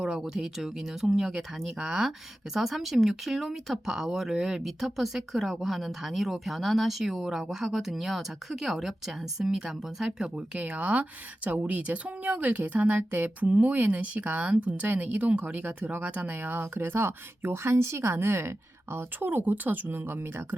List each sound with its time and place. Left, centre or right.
0.0 s a woman's voice: centre; by 16.9 s right
16.9 s speech: right